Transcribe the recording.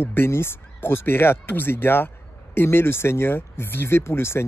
Bénisse, prospérez à tous égards, aimez le Seigneur, vivez pour le Seigneur.